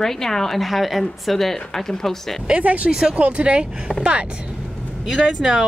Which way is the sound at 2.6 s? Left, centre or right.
Right.